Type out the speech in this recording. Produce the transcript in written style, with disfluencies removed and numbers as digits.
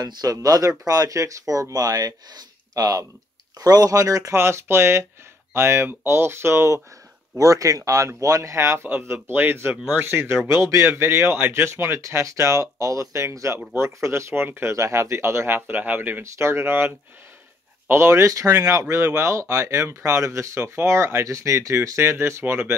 Some leather projects for my Crowhunter cosplay. I am also working on one half of the Blades of Mercy. There will be a video. I just want to test out all the things that would work for this one because I have the other half that I haven't even started on. Although it is turning out really well, I am proud of this so far. I just need to sand this one a bit.